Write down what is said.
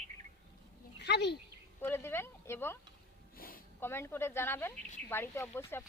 খাবি করে দিবেন এবং কমেন্ট করে জানাবেন। বাড়িতে অবশ্যই।